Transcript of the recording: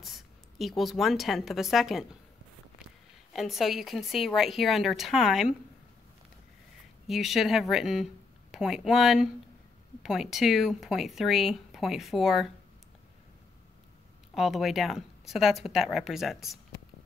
Equals 1/10 of a second. And so you can see right here under time, you should have written 0.1, 0.2, 0.3, 0.4, all the way down. So that's what that represents.